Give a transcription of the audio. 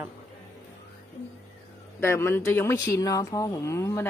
แต่มันจะยังไม่ชินเนาะเพราะผมไม่ได้